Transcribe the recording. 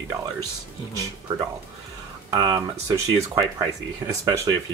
$50 each per doll. So she is quite pricey, especially if